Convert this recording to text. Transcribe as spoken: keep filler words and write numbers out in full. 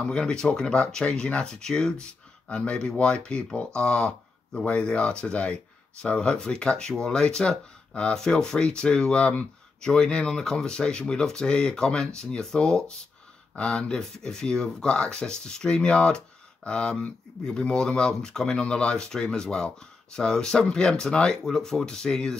And we're gonna be talking about changing attitudes and maybe why people are the way they are today. So hopefully catch you all later. Uh, feel free to um, join in on the conversation. We love to hear your comments and your thoughts. And if, if you've got access to StreamYard, um, you'll be more than welcome to come in on the live stream as well. So seven p m tonight, we look forward to seeing you.